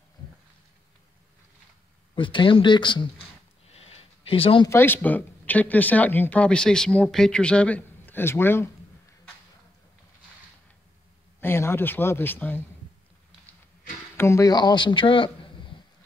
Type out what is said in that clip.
With Tim Dixon. He's on Facebook. Check this out, and you can probably see some more pictures of it as well. Man, I just love this thing. It's going to be an awesome truck.